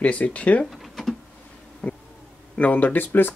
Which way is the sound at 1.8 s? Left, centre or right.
Left.